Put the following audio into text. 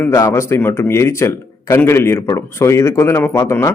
அவஸ்தை மற்றும் எரிச்சல் கண்களில் ஏற்படும். ஸோ இதுக்கு வந்து நம்ம பார்த்தோம்னா